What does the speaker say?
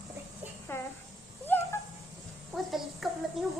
हाँ।